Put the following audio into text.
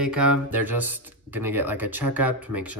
Makeup. They're just gonna get like a checkup to make sure